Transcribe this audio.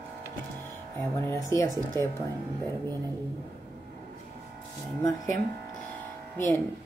Voy a poner así, así ustedes pueden ver bien la imagen. Bien.